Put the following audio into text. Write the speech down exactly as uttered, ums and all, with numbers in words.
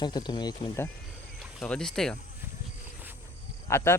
शकता तुम्ही, एक मिनटं, बघा, दिसतंय का आता?